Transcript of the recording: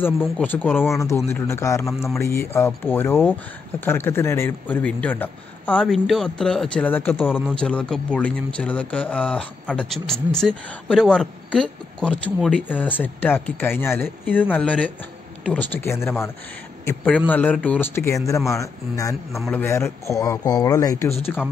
സംഭവം കുറച്ച് കുറവാണെന്ന് തോന്നിയിട്ടുണ്ട്. കാരണം നമ്മുടെ ഈ ഓരോ കറക്കത്തിനിടയിലും ഒരു വിൻഡോ ഉണ്ടാവും. ആ വിൻഡോ അത്ര ചിലതൊക്കെ തുറന്നു, ചിലതൊക്കെ പൊളിഞ്ഞും ചിലതൊക്കെ അടച്ചും, മീൻസ് ഒരു വർക്ക് കുറച്ചും കൂടി സെറ്റാക്കി കഴിഞ്ഞാൽ ഇത് നല്ലൊരു ടൂറിസ്റ്റ് കേന്ദ്രമാണ്. ഇപ്പോഴും നല്ലൊരു ടൂറിസ്റ്റ് കേന്ദ്രമാണ്. നമ്മൾ വേറെ കോവളം ലൈറ്റ് ഹൗസ് വെച്ച്.